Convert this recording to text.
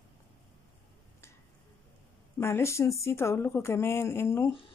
معلش نسيت أقول لكم كمان انه.